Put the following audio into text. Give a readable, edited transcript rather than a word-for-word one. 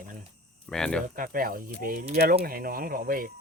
มัน แม่นอยู่ กักแล้วสิไปเลียลงให้น้องเขาไป